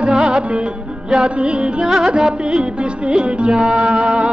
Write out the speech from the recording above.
Αγάπη, γιατί η αγάπη πιστικιά.